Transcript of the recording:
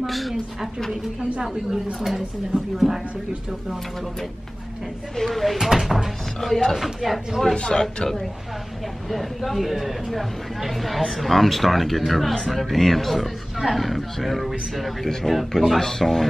Mommy is after baby comes out, we can give you some medicine to help you relax if you're still feeling a little bit tense. Sock tub. Sock tub. I'm starting to get nervous my damn self. You know what I'm saying? This whole putting this song.